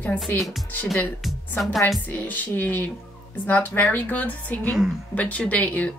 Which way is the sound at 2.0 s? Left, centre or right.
Left.